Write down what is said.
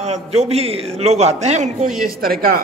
जो भी लोग आते हैं उनको ये इस तरह का।